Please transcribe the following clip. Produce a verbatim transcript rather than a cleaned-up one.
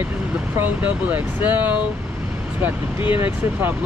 This is the Pro Double X L. It's got the B M X Hip Hop.